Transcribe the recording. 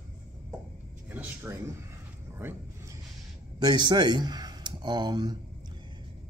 In a string, all right? They say,